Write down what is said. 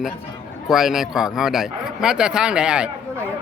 ควายในขอกเฮาได้มาแต่ทางใดอ้าย